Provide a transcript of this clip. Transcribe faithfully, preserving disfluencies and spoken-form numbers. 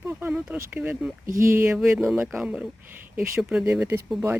Погано трошки видно. Є, видно на камеру. Якщо придивитесь, побачите.